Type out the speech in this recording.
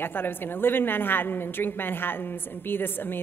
I thought I was going to live in Manhattan and drink Manhattans and be this amazing.